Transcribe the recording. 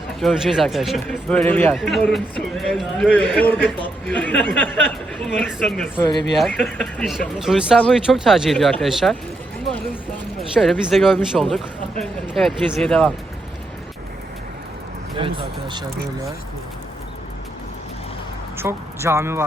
Göreceğiz arkadaşlar. Böyle bir yer. Umarım sönmez diyor ya, orada patlıyor. Umarım sönmez. Böyle bir yer. İnşallah. Turistler burayı çok tercih ediyor arkadaşlar. Şöyle biz de görmüş olduk. Evet, geziye devam. Evet arkadaşlar, böyle. Çok cami var.